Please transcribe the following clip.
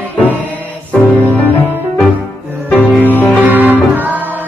계신.